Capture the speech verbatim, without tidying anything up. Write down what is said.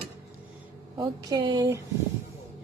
Oke.